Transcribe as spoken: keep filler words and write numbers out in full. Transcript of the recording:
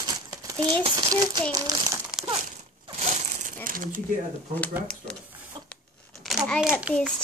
These two things. What did you get at the punk rock store? I got these.